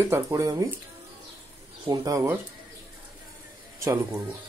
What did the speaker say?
তারপরে আমি ফোনটা আবার চালু করব।